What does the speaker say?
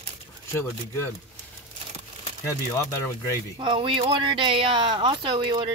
Shit would be good. That'd be a lot better with gravy. Well, we ordered a, also we ordered.